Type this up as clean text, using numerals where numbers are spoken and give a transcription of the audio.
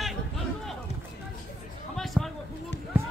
가만히 있지 말고.